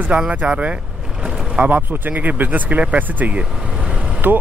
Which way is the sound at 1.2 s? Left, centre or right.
Centre.